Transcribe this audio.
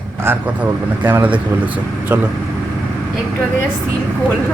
আর কথা বলবো না, ক্যামেরা দেখে বলেছো, চলো। একটু আগে যা সিন করলো।